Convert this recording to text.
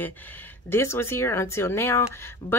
This was here until now, but